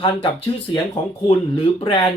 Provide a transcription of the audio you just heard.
พันกับชื่อเสียงของคุณหรือแบรนด์